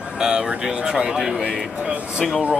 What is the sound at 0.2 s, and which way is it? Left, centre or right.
Speech, centre.